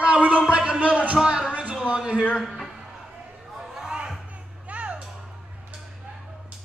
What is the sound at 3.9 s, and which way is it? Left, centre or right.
Music, centre.